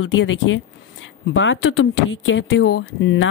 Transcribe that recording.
बोलती है, देखिए, बात तो तुम ठीक कहते हो ना।